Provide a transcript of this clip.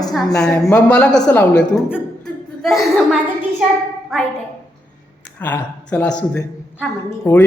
नाही, मग मला कसं लावलंय तू? माझं T shirt white आहे. हा, चला, असू दे. हा, मग मी होळी.